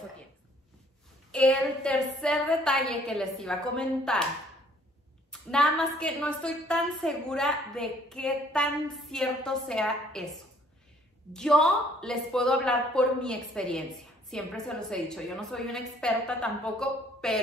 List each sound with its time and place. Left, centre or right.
1.3 s a woman's voice: centre
5.3 s a woman's voice: centre
11.3 s a woman's voice: centre